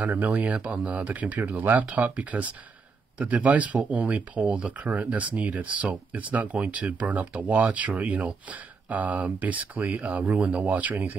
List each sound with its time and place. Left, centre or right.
0.0 s speech: centre